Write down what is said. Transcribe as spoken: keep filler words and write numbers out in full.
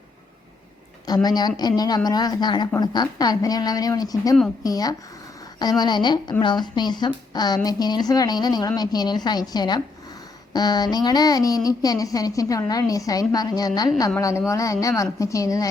അപ്പോൾ ഞാൻ എന്റെ നമ്പർ താഴെ കൊടുക്കാം. താല്പര്യമുള്ളവരെ വിളിച്ചിട്ട് ബുക്ക് ചെയ്യുക. അതുപോലെ തന്നെ ബ്ലൗസ് പീസും മെറ്റീരിയൽസ് വേണമെങ്കിൽ നിങ്ങൾ മെറ്റീരിയൽസ് അയച്ചു തരാം. നിങ്ങളുടെ രീതിക്ക് അനുസരിച്ചിട്ടുള്ള ഡിസൈൻ പറഞ്ഞു തന്നാൽ നമ്മൾ അതുപോലെ തന്നെ വർക്ക് ചെയ്ത്.